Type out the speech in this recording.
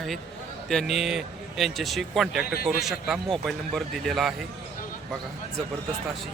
आहेत, त्यांनी यांच्याशी कॉन्टॅक्ट करू शकता. मोबाईल नंबर दिलेला आहे. बघा, जबरदस्त अशी.